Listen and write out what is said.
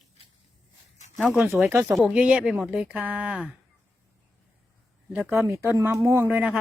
น้องคนสวยก็ส่งปลูกเยอะแยะไปหมดเลยค่ะ แล้วก็มีต้นมะม่วงด้วยนะคะ